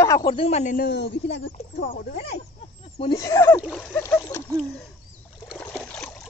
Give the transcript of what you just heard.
हाखरदों माने नो बेखिना गोथौ हाखरदों नै मोननैसो।